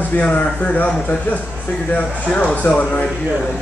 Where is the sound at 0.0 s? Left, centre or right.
Left.